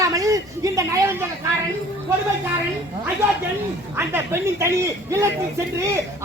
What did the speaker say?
இந்த நயவஞ்சகக்காரன் கொடுமைக்காரன் அயோக்கியன் அந்த பெண்ணின் தனி இல்லத்தில் சென்று.